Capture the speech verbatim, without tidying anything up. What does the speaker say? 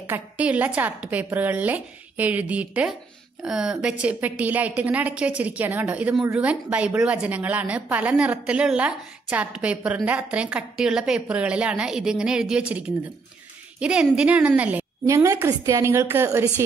കട്ടിയുള്ള ചാർട്ട് പേപ്പറുകളിൽ എഴുതിയിട്ട് വെച്ച് പെട്ടിയിലായിട്ട് ഇങ്ങനെ അടക്കി വെച്ചിരിക്കുകയാണ്. കണ്ടോ, ഇത് മുഴുവൻ ബൈബിൾ വചനങ്ങളാണ്. പല നിറത്തിലുള്ള ചാർട്ട് പേപ്പറിന്റെ അത്രയും കട്ടിയുള്ള പേപ്പറുകളിലാണ് ഇതിങ്ങനെ എഴുതി വെച്ചിരിക്കുന്നത്. ഇത് എന്തിനാണെന്നല്ലേ, ഞങ്ങൾ ക്രിസ്ത്യാനികൾക്ക് ഒരു